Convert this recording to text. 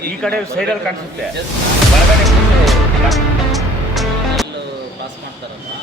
ಈ ಕಡೆ ಸೈಡಲ್ಲಿ ಕಾಣಿಸುತ್ತೆ, ಒಳಗಡೆ ಫುಲ್ಲು. ಪಾಸ್ ಮಾಡ್ತಾರಲ್ಲ.